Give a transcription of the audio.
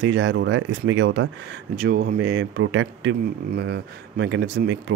से ही जाहिर हो रहा है, इसमें क्या होता है, जो हमें प्रोटेक्टिव मैकेनिज्म एक।